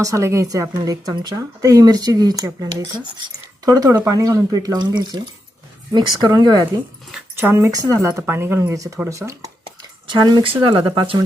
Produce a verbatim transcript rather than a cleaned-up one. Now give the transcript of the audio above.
मसाला घ्यायचा आहे आपल्याला एक चमचा. आता ही मिरची घ्यायची आपल्याला इथं. थोडं थोडं पाणी घालून पीठ लावून घ्यायचे. मिक्स करून घेऊया ती. छान मिक्स झाला, आता पाणी घालून घ्यायचं थोडंसं. छान मिक्स झाला, आता पाच मिनिट.